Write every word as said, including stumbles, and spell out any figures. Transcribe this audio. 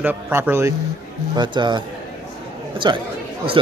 Up properly, but uh, that's all right. Let's do it.